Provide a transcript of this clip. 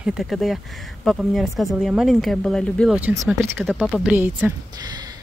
Это когда папа мне рассказывал, я маленькая была, любила очень смотреть, когда папа бреется.